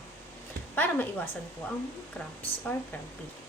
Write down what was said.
Para maiwasan po ang cramps or crampy.